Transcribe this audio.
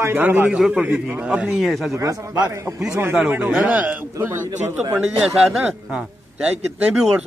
ज्ञान देने की जरूरत पड़ती थी, अब नहीं है ऐसा जरूरत, अब खुद ही समझदार हो गए। ना, कुछ चीज तो पंडित जी ऐसा है ना, हाँ। चाहे कितने भी वर्ष।